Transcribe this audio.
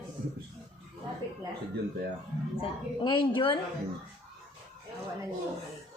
Lapit na. Si Jun pa ya. Ngayon, June? Awa na niyo.